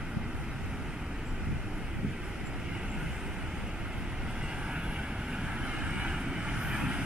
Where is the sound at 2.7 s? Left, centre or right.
Right.